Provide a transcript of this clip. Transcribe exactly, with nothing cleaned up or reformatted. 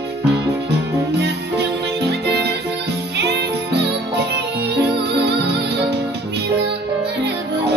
나 정말 여자라서 행복해요. 민호 오라버니.